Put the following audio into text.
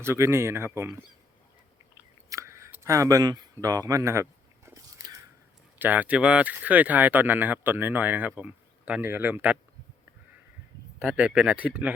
ซูกินี่นะครับผม ผ้าเบิงดอกมันนะครับ จากที่ว่าเคยทายตอนนั้นนะครับต้นน้อยๆนะครับ ผมตอนนี้ก็เริ่มตัด ได้เป็นอาทิตย์แล้ว